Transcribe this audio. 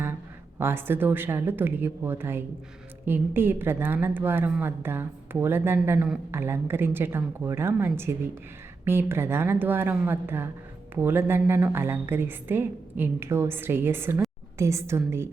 వాస్తు దోషాలు తొలగిపోతాయి. ఇంటి ప్రధాన ద్వారం వద్ద పూలదండను అలంకరించటం కూడా మంచిది. మీ ప్రధాన ద్వారం వద్ద పూలదండను అలంకరిస్తే ఇంట్లో శ్రేయస్సును తెస్తుంది.